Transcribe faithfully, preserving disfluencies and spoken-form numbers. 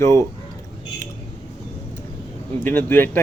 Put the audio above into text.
তো দিনে দু একটা।